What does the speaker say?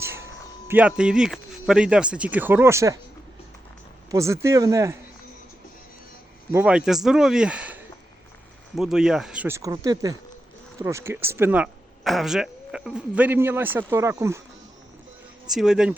П'ятий рік перейде все тільки хороше, позитивне. Бувайте здорові. Буду я щось крутити. Трошки спина вже вирівнялася, то раком цілий день.